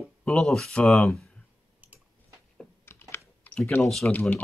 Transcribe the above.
A lot of you can also do an